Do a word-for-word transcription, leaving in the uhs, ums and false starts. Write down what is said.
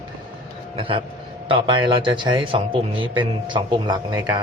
นะครับ ต่อไปเราจะใช้ สอง ปุ่มนี้เป็น สอง ปุ่มหลักในการ